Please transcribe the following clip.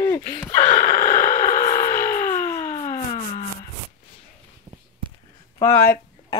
5.